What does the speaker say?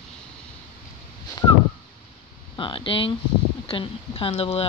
Oh dang, I can't level out.